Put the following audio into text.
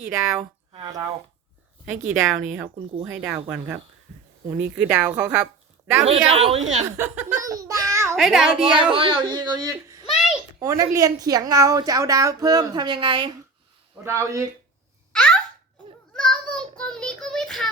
กี่ดาว ห้าดาว ให้กี่ดาวนี่ครับ คุณครูให้ดาวก่อนครับโหนี่คือดาวเขาครับ ดาวเดียว ดาวอีหยัง หนึ่งดาว ให้ดาวเดียว เอาอีกเอาอีก โอ้นักเรียนเถียงเอาจะเอาดาวเพิ่มทำยังไง เอาดาวอีก เอ้า เราวงกลมนี้ก็ไม่ท